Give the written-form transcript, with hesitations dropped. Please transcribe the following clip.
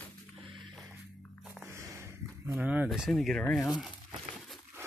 I don't know, they seem to get around.